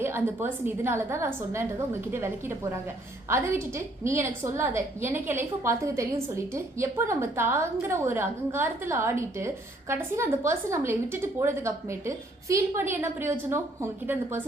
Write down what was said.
அந்த பர்சன் இதனால தான் நான் சொன்னேன்றதை உங்ககிட்ட விளக்கிட போறாங்க. அதை விட்டுட்டு நீ எனக்கு சொல்லாத, எனக்கு என் லைஃப்பை பார்த்துக்க தெரியும்னு சொல்லிட்டு எப்போ நம்ம தாங்குற ஒரு அகங்காரத்தில் ஆடிட்டு கடைசியில் அந்த பர்சன் நம்மளை விட்டுட்டு போனதுக்கு அப்புறமேட்டு ஃபீல் பண்ணி என்ன பிரயோஜனம்? உங்ககிட்ட அந்த பர்சன்.